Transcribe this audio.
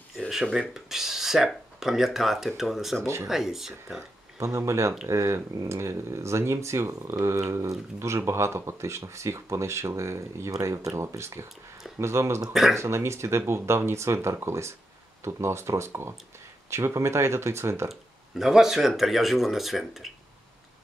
Щоб все пам'ятати, то забувається. Так. Пане Омелян, за німців дуже багато, фактично, всіх понищили євреїв тернопільських. Ми з вами знаходимося на місці, де був давній цвинтар колись, тут на Острозького. Чи ви пам'ятаєте той цвинтар? На вас цвинтар, я живу на цвинтарі.